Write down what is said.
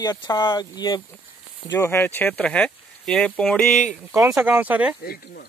अच्छा ये जो है क्षेत्र है। ये पौड़ी कौन सा गांव सर है?